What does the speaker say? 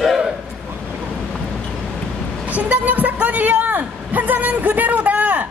신당역 사건 1년, 환자는 그대로다.